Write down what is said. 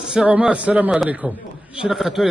Si Ɛumar, ssalamu ɛlikum. Neccin qa twarid.